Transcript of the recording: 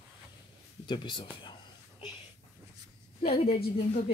Uite pe Sofia. Pleacă de aici din copil.